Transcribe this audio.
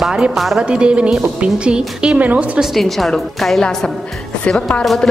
భార్య పార్వతీదేవిని ఒప్పించి ఈమెను సృష్టించాడు. కైలాసం శివపార్వతుల.